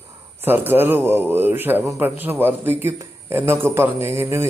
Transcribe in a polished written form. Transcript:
സർക്കാർ ക്ഷേമ പെൻഷൻ വർദ്ധിക്കും എന്നൊക്കെ പറഞ്ഞെങ്കിലും.